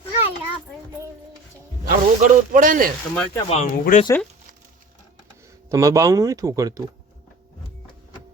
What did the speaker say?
આપણે ઉઘડવું જ પડે ને. તમારે ક્યાં બાવણું ઉઘડે છે? તમારે બાવણું નથી ઉઘડતું.